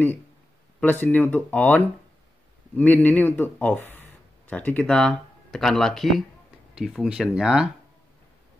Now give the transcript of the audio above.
Plus ini untuk on, min ini untuk off. Jadi kita tekan lagi di fungsinya.